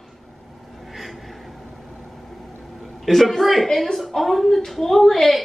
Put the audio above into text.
It's a prank. And it's on the toilet.